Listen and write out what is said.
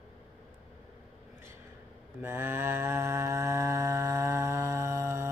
Meow.